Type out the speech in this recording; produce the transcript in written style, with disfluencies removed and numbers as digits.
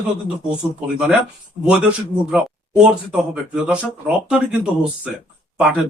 কিন্তু প্রচুর পরিমাণে বৈদেশিক মুদ্রা অর্জিত হবে। প্রিয় দর্শক, রপ্তানি কিন্তু হচ্ছে পাটের।